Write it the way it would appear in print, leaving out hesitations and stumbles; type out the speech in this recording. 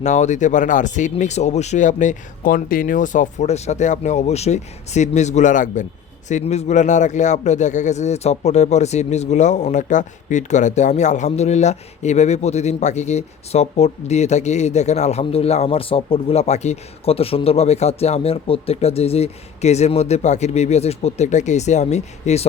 নাও দিতে পারেন। আর seed mix অবশ্যই আপনি কন্টিনিউ সফট ফুডের সাথে আপনি অবশ্যই সিড মিক্সগুলো রাখবেন। সিড মিক্সগুলো না রাখলে আপনার দেখা গেছে যে সফট ফুডের পরে সিড মিক্সগুলো অনেকটা ফিট করে। তো আমি আলহামদুলিল্লাহ এইভাবে প্রতিদিন পাখিকে সফট ফুড দিয়ে থাকি। এই দেখেন আলহামদুলিল্লাহ আমার সফট ফুডগুলো পাখি কত সুন্দরভাবে খাচ্ছে। আমার প্রত্যেকটা যে যে কেজের মধ্যে পাখির বেবি আছে প্রত্যেকটা কেসে আমি এই।